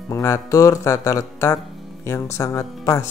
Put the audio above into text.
Mengatur tata letak yang sangat pas.